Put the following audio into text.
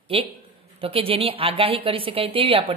એક તો કે જેની આગાહી કરી શકાય તેવી આપત્તિ.